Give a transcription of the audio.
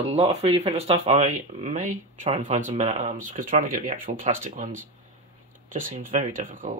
A lot of 3D printer stuff. I may try and find some Men at Arms, because trying to get the actual plastic ones just seems very difficult.